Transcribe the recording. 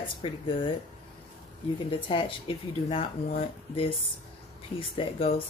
That's pretty good. You can detach if you do not want this piece that goes